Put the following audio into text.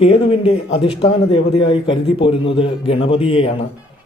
കേതുവിന്റെ അധിഷ്ഠാന ദേവതയായി കരുതി പോരുന്നത് ഗണപതിയെയാണ്.